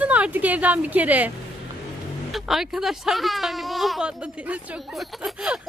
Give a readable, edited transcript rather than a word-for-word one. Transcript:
Artık evden bir kere. Arkadaşlar, bir tane balon patladı. Deniz çok korktu.